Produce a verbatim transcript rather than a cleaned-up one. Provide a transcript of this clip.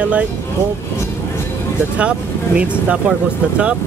Highlight, gold. The top means that part goes to the top.